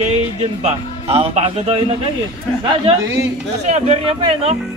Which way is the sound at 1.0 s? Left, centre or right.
Right.